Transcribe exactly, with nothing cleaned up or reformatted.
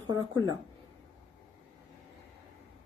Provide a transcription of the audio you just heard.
الأخرى كلها.